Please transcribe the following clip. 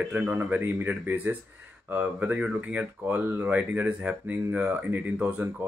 Betrend on a very immediate basis. Whether you're looking at call writing that is happening in 18,000 call.